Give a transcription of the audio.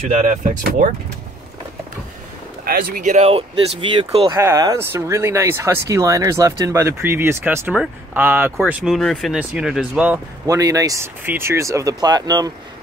To that FX4. As we get out, this vehicle has some really nice Husky liners left in by the previous customer. Of course, moonroof in this unit as well. One of the nice features of the Platinum.